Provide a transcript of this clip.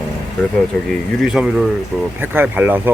그래서 저기 유리섬유를 그 페카에 발라서.